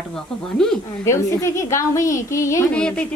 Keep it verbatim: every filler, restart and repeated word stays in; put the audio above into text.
भएको भने। देउसी चाहिँ कि गाउँमै कि यहीँ? यतै।